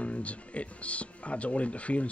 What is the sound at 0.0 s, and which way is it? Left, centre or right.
Speech, left.